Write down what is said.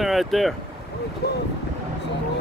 Right there.